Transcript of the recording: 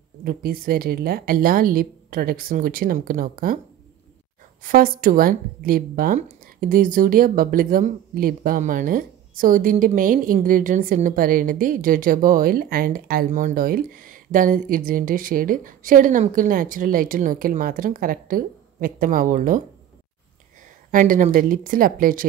Rupees വരെയുള്ള എല്ലാ lip പ്രൊഡക്ട്സും കുറിച്ച് നമുക്ക് നോക്കാം. First one lip balm. ഇത് Zudio bubblegum lip ബാമാണ്. So ഇതിന്റെ മെയിൻ ഇൻഗ്രീഡിയൻസ് എന്ന് പറയുന്നത് jojoba oil and almond oil. ഇതാണ് ഇതിന്റെ ഷെയ്ഡ്. ഷെയ്ഡ് നമുക്ക് നാച്ചുറൽ ലൈറ്റിൽ നോക്കിയാൽ മാത്രം കറക്റ്റ് വ്യക്തമാവുള്ളൂ. ആൻഡ് നമ്മുടെ ലിപ്സിൽ അപ്ലൈ.